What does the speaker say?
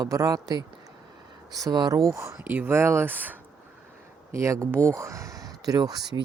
Брати Сварог і Велес, як Бог трьох світів.